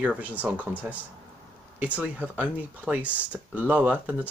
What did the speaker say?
Eurovision Song Contest, Italy have only placed lower than the